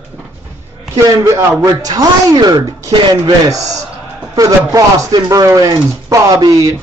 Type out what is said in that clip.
Retired canvas for the Boston Bruins, Bobby